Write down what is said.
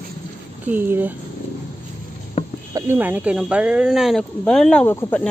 ꯀꯤꯔꯦ꯫ ꯄꯠꯂꯤ ꯃꯥꯏꯅ ꯀꯩꯅꯣ ꯕꯔ ꯅꯥꯏꯅ ꯕꯔ ꯂꯥꯎꯕ ꯈꯨꯄꯠꯅꯦ꯫